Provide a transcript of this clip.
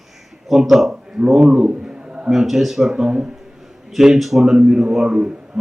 కొంత లోన్లు మేము చేసి పెడతాము, చేయించుకోండి అని మీరు వాళ్ళు.